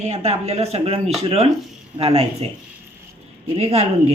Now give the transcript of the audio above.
हे आता आपल्याला सगळं मिश्रण घालायचं आहे. ते मी घालून घेते.